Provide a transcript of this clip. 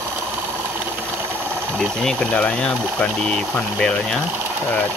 Di sini kendalanya bukan di fan beltnya,